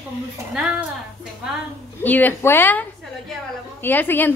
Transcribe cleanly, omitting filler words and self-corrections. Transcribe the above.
Como si nada, se van. Y después, Se lo lleva la voz. Y al siguiente.